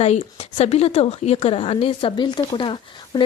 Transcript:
సభ్యులతో ఈ యొక్క అన్ని సభ్యులతో కూడా.